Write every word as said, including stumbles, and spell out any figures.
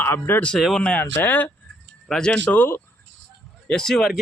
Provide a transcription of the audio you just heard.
Updates ఏమున్నాయంటే, present SC వర్గీ.